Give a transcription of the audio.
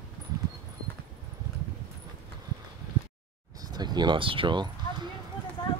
Just taking a nice stroll. How beautiful does that